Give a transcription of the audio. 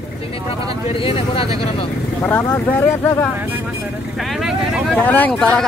Sing ning perapatan BRI nek ora cek rono. Perapatan BRI ada, Kak? Gak eneng utara.